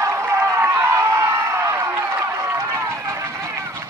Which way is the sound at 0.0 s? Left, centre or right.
Right.